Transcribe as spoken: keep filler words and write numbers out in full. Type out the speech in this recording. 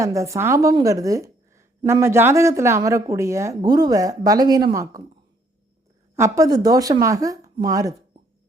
அந்த சாபங்கிறது நம்ம ஜாதகத்தில் அமரக்கூடிய குருவை பலவீனமாக்கும். அப்போ அது தோஷமாக மாறுது.